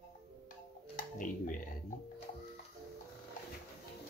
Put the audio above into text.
Are you ready?